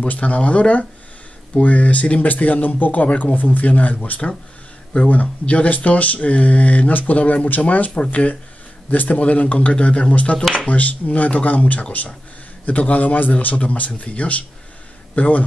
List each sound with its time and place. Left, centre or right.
0.0 s a man's voice: left
4.9 s a man's voice: left
8.9 s a man's voice: left